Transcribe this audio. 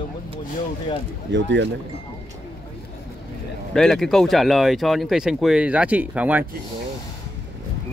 Muốn mua nhiều tiền. Nhiều tiền đấy. Đây là cái câu trả lời cho những cây sanh quê giá trị phải không anh?